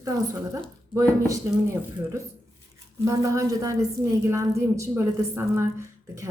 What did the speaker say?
Daha sonra da boyama işlemini yapıyoruz. Ben daha önceden resimle ilgilendiğim için böyle desenler de